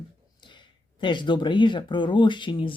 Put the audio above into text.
Теж добра їжа, пророщені.